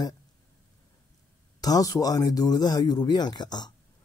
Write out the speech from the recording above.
Taasoo aanay dowladaha Yurubiyaanka ah.